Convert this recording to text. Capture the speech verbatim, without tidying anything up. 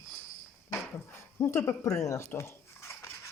Ну, тебе прийнято.